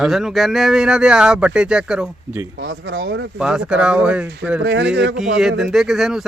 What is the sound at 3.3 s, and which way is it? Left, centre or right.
Speech, centre.